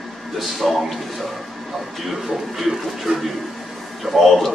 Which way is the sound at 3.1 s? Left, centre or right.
Right.